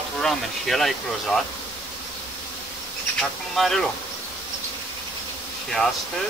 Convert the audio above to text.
Rame și el a eclozat. Acum nu mai are loc. Și astăzi